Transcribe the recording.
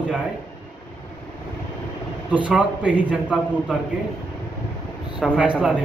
जाए तो सड़क पे ही जनता को उतर के फैसला।